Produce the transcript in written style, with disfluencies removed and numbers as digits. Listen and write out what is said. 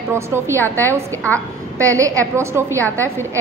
एप्रोस्ट्रोफी आता है, उसके पहले एप्रोस्ट्रोफी आता है, फिर।